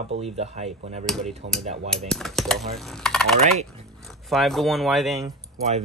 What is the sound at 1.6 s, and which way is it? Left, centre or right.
Speech, right.